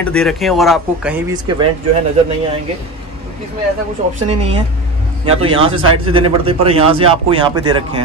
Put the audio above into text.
दे रखे हैं और आपको कहीं भी इसके वेंट जो है नज़र नहीं आएंगे, क्योंकि इसमें ऐसा कुछ ऑप्शन ही नहीं है। या तो यहाँ से साइड से देने पड़ते, पर यहाँ से आपको यहाँ पे दे रखे हैं।